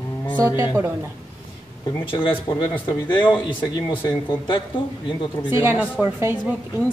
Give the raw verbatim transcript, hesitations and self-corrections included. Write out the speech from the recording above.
Sota Corona. Pues muchas gracias por ver nuestro video y seguimos en contacto viendo otro video. Síganos por Facebook, Instagram.